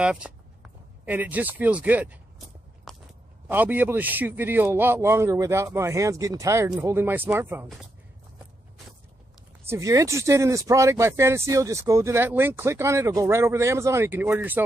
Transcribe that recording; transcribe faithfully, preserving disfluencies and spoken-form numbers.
Left, and it just feels good. I'll be able to shoot video a lot longer without my hands getting tired and holding my smartphone. So if you're interested in this product by Fantaseal, just go to that link, click on it, it'll go right over to Amazon. You can order yourself.